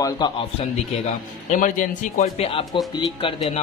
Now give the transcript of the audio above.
Call का option दिखेगा। Emergency call पे आपको क्लिक कर देना।